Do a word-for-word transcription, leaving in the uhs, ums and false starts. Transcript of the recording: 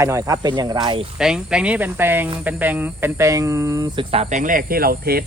หน่อยครับเป็นอย่างไร แปลงแปลงนี้เป็นแปลงเป็นแปลงเป็นแปลงศึกษาแปลงแรกที่เรา test.